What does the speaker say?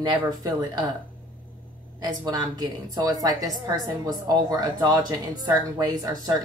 Never fill it up. That's what I'm getting. So it's like this person was overindulgent in certain ways or certain